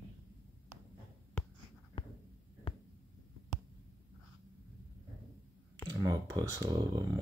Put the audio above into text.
I'm gonna post a little bit more.